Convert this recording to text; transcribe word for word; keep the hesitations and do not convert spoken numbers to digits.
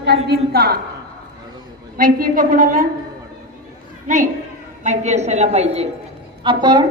दिन का माहिती आहे का कोणाला? नाही माहिती असायला पाहिजे. आपण.